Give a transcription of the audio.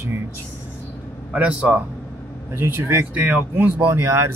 Gente, olha só, a gente vê que tem alguns balneários.